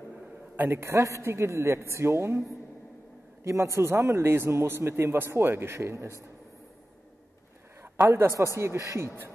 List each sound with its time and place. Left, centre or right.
0.6 s a woman's voice: right
3.4 s a man's voice: right
5.8 s a woman's voice: right
8.5 s a woman's voice: right